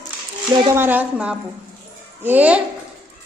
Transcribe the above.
લો, તમારા હાથમાં આપું. એક.